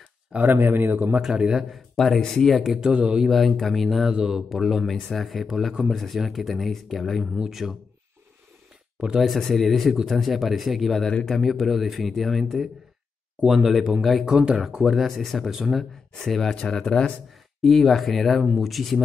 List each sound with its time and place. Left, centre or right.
0.4 s speech: right
1.3 s a man's voice: centre
1.6 s speech: centre
2.8 s a man's voice: centre
3.3 s speech: centre
4.1 s speech: centre
9.2 s speech: centre
13.4 s speech: centre
13.7 s speech: centre
14.7 s speech: centre
15.0 s speech: centre
16.2 s speech: centre
17.6 s speech: centre